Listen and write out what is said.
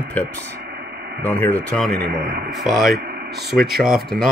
Pips. You don't hear the tone anymore. If I switch off the